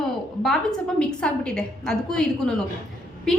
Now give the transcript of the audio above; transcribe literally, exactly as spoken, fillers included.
Bobbin ಸ್ವಲ್ಪ mix ಆಗಿಬಿಟ್ಟಿದೆ ಅದಕ್ಕೂ ಇದಕ್ಕೂ. ಪಿನ್.